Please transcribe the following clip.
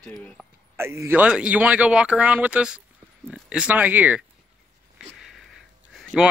Do it. You want to go walk around with us? It's not here. You want